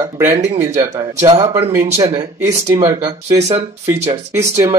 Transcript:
Branding मिल जाता है, जहां पर मेंशन है इस स्टीमर का स्पेशल फीचर्स। इस स्टीमर।